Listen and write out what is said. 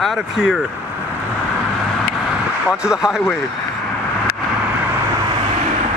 Out of here. Onto the highway.